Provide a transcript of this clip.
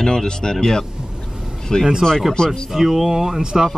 I noticed that it Yep. So and so I could put fuel and stuff.